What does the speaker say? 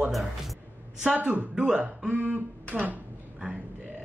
Water. 1, 2, 4. Anjay.